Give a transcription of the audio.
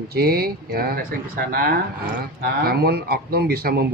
Kunci ya. Tracing di sana. Nah, namun oknum bisa.